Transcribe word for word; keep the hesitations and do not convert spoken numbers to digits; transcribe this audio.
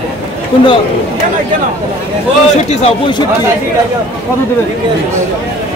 কোনটা? পঁয়ষট্টি চাও, পঁয়ষট্টি। কত দেবেন?